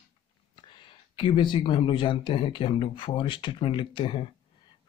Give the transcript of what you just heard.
क्यूबेसिक में हम लोग जानते हैं कि हम लोग फॉर स्टेटमेंट लिखते हैं।